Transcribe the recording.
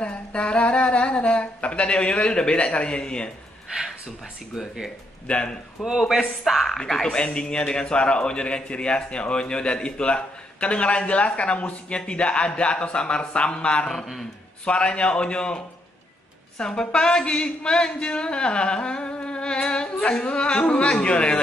Tapi tadi Onyo tadi udah beda cara nyanyinya. Sumpah sih gue kayak dan wow, pesta ditutup endingnya dengan suara Onyo, dengan ciri khasnya Onyo, dan itulah kedengaran jelas karena musiknya tidak ada atau samar-samar. Suaranya Onyo sampai pagi menjelang. Gimana gitu.